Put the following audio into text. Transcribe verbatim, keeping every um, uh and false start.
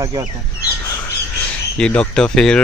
आके आता हूँ। ये डॉक्टर फेर।